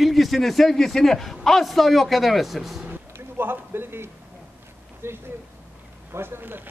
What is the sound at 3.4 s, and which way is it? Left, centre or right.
Speech, right.